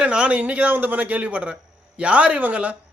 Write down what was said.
நான் இன்னைக்கு தான் வந்து பண்ண கேள்விப்படுறேன். யார் இவங்கெல்லாம்?